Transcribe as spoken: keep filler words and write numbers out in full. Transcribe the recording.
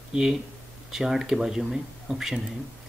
ये चार्ट के बाजू में ऑप्शन है।